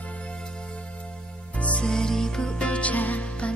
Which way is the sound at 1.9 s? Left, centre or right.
Left.